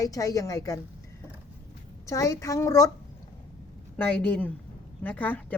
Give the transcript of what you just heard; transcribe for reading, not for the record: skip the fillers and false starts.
ใช้ยังไงกัน ใช้ทั้งรด ในดินนะคะจะ